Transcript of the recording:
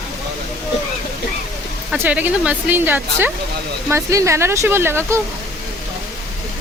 আচ্ছা, এটা কিন্তু মাসলিন যাচ্ছে, মাসলিন বেনারসি বললে কাকু?